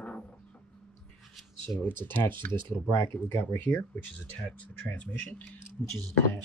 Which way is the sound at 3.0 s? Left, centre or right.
Left.